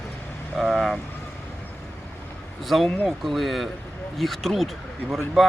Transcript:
За умов, коли їх труд і боротьба.